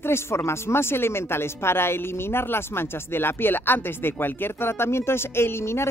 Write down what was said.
Tres formas más elementales para eliminar las manchas de la piel antes de cualquier tratamiento es eliminar